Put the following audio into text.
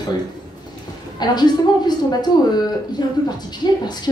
For you. Alors justement, en plus, ton bateau, il est un peu particulier parce que